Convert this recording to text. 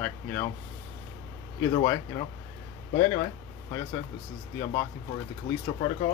You know, either way, you know. But anyway, like I said, this is the unboxing for the Callisto Protocol.